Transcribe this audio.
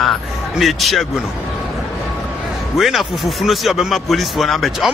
Na ɛtwa gu no. Wei na fufufu no si ɔbɛma policefoɔ no abɛkyɛ.